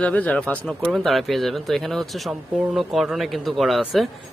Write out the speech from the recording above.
যাবে, যারা first knock করবেন তারা পেয়ে যাবেন। তো এখানে হচ্ছে সম্পূর্ণ কটনে কিন্তু করা আছে।